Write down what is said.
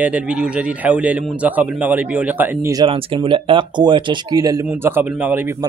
هذا الفيديو الجديد حول المنتخب المغربي ولقاء النيجر. غنتكلموا على أقوى تشكيله للمنتخب المغربي في.